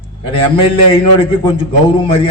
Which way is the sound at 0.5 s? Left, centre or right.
Centre.